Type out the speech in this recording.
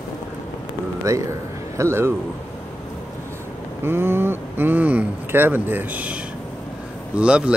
There. Hello. Cavendish. Lovely.